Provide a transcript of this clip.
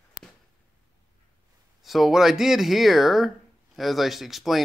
So what I did here, as I explained